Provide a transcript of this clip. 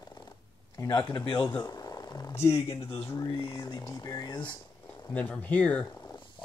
You're not going to be able to dig into those really deep areas. And then from here,